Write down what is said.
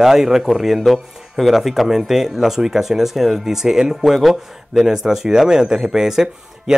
Ir recorriendo geográficamente las ubicaciones que nos dice el juego de nuestra ciudad mediante el GPS. Y